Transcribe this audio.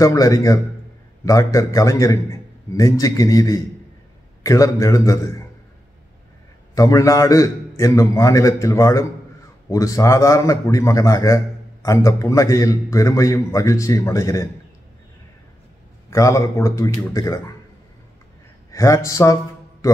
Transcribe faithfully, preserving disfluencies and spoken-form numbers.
தமிழறிஞர் டாக்டர் கலைஞரின் நெஞ்சுக்கு நீதி கிளர்ந்தெழுந்தது. தமிழ்நாடு என்னும் மாநிலத்தில் வாழும் ஒரு சாதாரண குடிமகனாக அந்த புன்னகையில் பெருமையும் மகிழ்ச்சியும் அடைகிறேன். காலரை கூட தூக்கி விட்டுக்கிறேன். Hats off.